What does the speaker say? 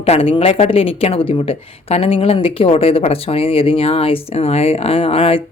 നിങ്ങളെക്കാട്ടിൽ എനിക്കാണ് ബുദ്ധിമുട്ട്. കാരണം നിങ്ങൾ എന്തൊക്കെയാണ് ഓർഡർ ചെയ്ത് പടച്ചോനെ, ഏത് ഞാൻ.